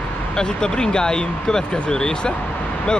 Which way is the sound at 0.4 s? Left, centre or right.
Centre.